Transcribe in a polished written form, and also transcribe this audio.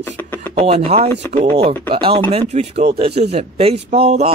Or in high school or elementary school. This isn't baseball at all.